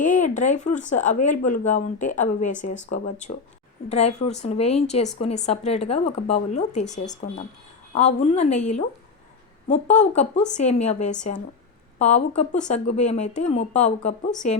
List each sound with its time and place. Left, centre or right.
0.0 s speech: left